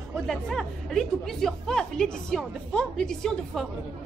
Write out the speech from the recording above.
Au-delà de ça, ريتو plusieurs fois في l'édition de fond, l'édition de forme.